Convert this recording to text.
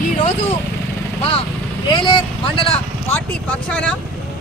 ఈరోజు మా ఏలేరు మండల పార్టీ పక్షాన